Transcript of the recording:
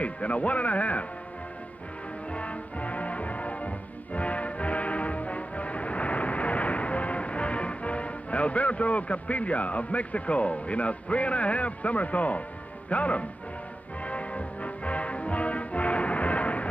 In a 1.5. Alberto Capilla of Mexico in a 3.5 somersault. Count 'em.